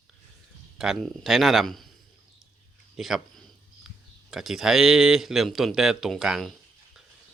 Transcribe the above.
การไถนาดำ นี่ครับ กะสิไถเริ่มต้นแต่ตรงกลาง